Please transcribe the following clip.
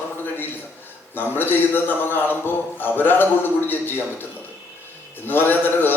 കൊണ്ട് കഴിയില്ല. നമ്മൾ ചെയ്യുന്നത് നമ്മൾ കാണുമ്പോൾ അവരാണ് കൂടുതൽ കൂടി ജഡ്ജ് ചെയ്യാൻ പറ്റുന്നത് എന്ന് പറഞ്ഞാൽ തന്നെ.